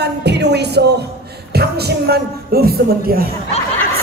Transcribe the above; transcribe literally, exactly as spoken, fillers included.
필요 있어. 당신만 없으면 돼.